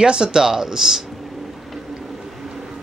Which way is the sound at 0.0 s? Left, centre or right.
Right.